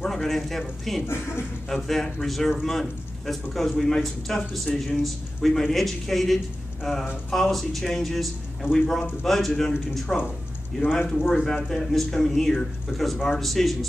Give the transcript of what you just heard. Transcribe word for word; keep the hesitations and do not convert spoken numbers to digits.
We're not gonna have to have a penny of that reserve money. That's because we made some tough decisions, we made educated, uh, policy changes, and we brought the budget under control. You don't have to worry about that in this coming year because of our decisions.